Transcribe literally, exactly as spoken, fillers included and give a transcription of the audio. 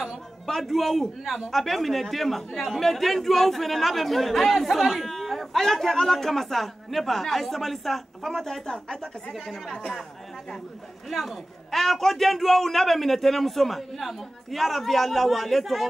Ba duwawu a bɛ minɛ den ma, mais den duwawu fɛnɛ n'a bɛ minɛ denmuso ma. A y'a kɛ Ala kama sa, ne ba, a ye sabali sa. Famata, a ye taa, a ye taa kasi kɛ kɛnɛ ma. Ɛɛ, ko den duwawu n'a bɛ minɛ tɛnɛmuso ma, yarabi Alahu, ale tɔgɔ.